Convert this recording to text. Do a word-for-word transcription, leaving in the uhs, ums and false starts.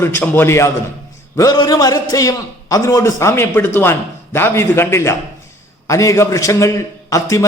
വൃക്ഷം പോലെയാകുന്നു. വേറൊരു മരത്തെയും അതിനോട് സാമ്യപ്പെടുത്തുവാൻ ദാവീദ് കണ്ടില്ല. അനേക വൃക്ഷങ്ങൾ അത്തിമ.